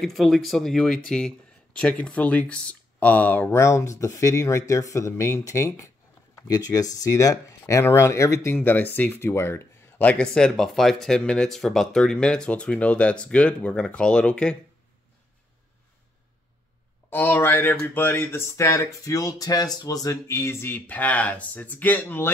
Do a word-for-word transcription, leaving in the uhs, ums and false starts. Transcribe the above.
For leaks on the U A T, checking for leaks, uh, around the fitting right there for the main tank. Get you guys to see that. And around everything that I safety wired. Like I said, about five ten minutes for about thirty minutes. Once we know that's good, we're gonna call it okay. All right, everybody, the static fuel test was an easy pass. It's getting late.